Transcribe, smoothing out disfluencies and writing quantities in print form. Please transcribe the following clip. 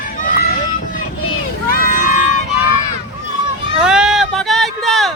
ए, बघा इकडं.